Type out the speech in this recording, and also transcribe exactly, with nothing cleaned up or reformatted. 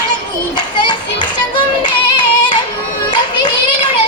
സലസിൽ നേരം.